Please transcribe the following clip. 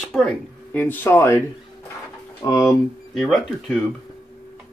Spring inside the erector tube.